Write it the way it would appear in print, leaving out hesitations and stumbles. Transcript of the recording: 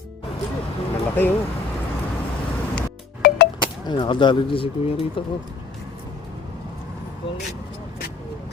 Malaki oh. Ay, nakadali din si Kuya rito oh.